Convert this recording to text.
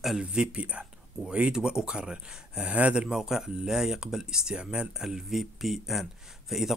ال VPN. أعيد وأكرر، هذا الموقع لا يقبل استعمال ال VPN. فإذا.